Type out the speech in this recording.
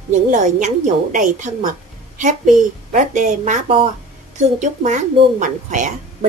Những lời nhắn nhủ đầy thân mật. Happy birthday má Bo, thương chúc má luôn mạnh khỏe, bình.